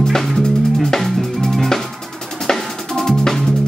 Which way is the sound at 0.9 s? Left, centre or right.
Centre.